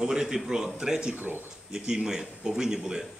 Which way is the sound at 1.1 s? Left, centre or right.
Right.